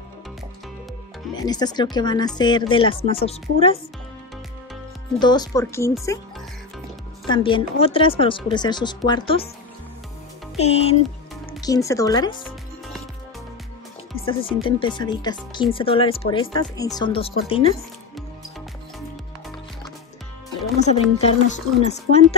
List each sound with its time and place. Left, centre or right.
1.3 s speech: centre
5.2 s speech: centre
7.2 s speech: centre
10.6 s speech: left
14.2 s speech: centre
20.8 s speech: left